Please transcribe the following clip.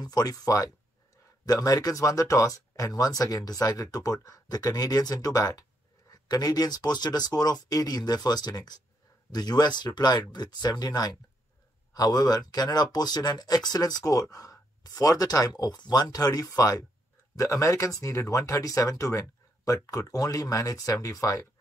45. The Americans won the toss and once again decided to put the Canadians into bat. Canadians posted a score of 80 in their first innings. The US replied with 79. However, Canada posted an excellent score for the time of 135. The Americans needed 137 to win, but could only manage 75.